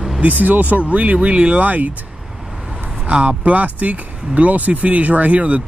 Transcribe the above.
This is also really, really light plastic, glossy finish right here on the